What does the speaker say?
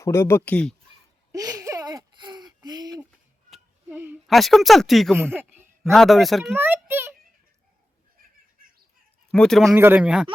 पुढं बघ की. अशी कम चालती का म्हणून नादावल्यासारखी. मोती म्हणून निघालोय मी. हा.